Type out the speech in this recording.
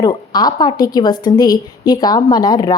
ఆ పార్టీకి వస్తుంది ఇక మన.